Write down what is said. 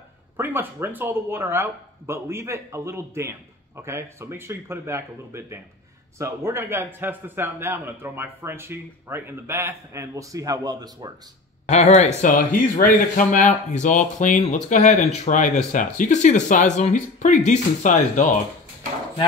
Pretty much rinse all the water out, but leave it a little damp, okay? So make sure you put it back a little bit damp. So we're gonna go ahead and test this out now. I'm gonna throw my Frenchie right in the bath and we'll see how well this works. All right, so he's ready to come out. He's all clean. Let's go ahead and try this out. So you can see the size of him. He's a pretty decent sized dog. Now,